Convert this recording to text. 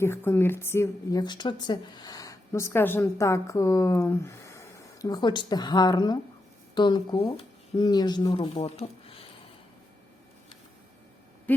Комірців. Якщо це, ну, скажімо так, ви хочете гарну, тонку, ніжну роботу.